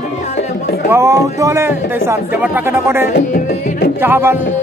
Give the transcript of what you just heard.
Waaw waaw, doole ndeysaan, Jama takk na ko de caxabal.